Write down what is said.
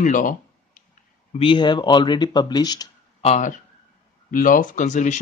Law we have already published are law of conservation.